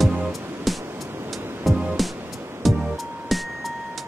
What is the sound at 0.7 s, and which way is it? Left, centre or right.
Music, centre.